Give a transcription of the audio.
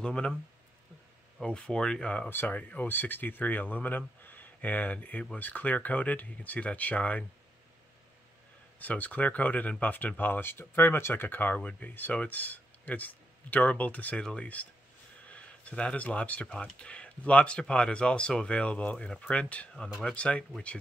Aluminum, 063 aluminum, and it was clear coated. You can see that shine. So it's clear coated and buffed and polished, very much like a car would be. So it's durable to say the least. So that is Lobsterpot. Lobsterpot is also available in a print on the website, which